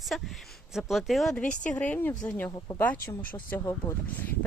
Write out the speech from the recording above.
Заплатила 200 гривень за нього. Побачимо, що з цього буде.